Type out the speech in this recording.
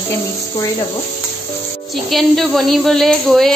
Mix কৰি ল'ব। চিকেনটো বনিবলৈ গৈ।